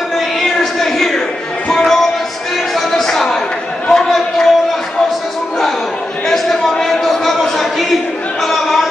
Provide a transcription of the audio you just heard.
The ears to hear. Put all the things on the side. Ponga todas las cosas a un lado. Este momento estamos aquí alabando.